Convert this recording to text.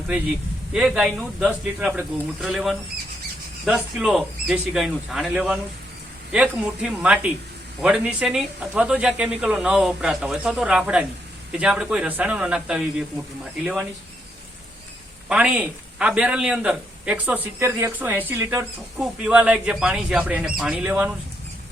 કાંકરેજી, એ ગાયનું 10 લીટર આપણે ગૌમૂત્ર લેવાનું, 10 કિલો દેશી ગાયનું છાણ લેવાનું, એક મુઠ્ઠી માટી વડ નીચેની અથવા તો જ્યાં કેમિકલો ન વપરાતા હોય અથવા તો રાફડાની કે જ્યાં આપણે કોઈ રસાયણો ન નાખતા હોય એવી એક મુઠ્ઠી માટી લેવાની છે. પાણી આ બેરલની અંદર 170 થી 180 લીટર ચોખ્ખું પીવા લાયક જે પાણી છે, આપણે એને પાણી લેવાનું છે.